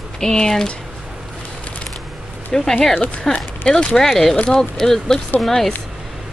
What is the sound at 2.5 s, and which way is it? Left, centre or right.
Speech, centre.